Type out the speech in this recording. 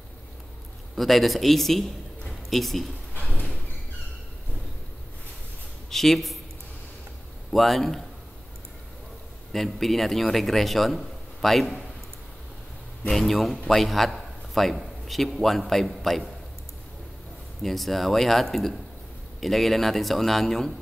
Punta tayo doon sa AC, AC. Shift 1. Then, pili natin yung regression, 5. Then, yung y hat, 5. Shift 1, 5, 5. Yan sa y hat, ilagay lang natin sa unahan yung